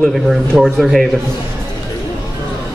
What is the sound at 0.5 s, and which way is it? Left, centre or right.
Speech, centre.